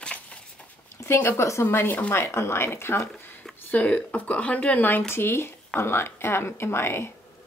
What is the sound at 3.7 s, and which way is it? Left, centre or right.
Speech, centre.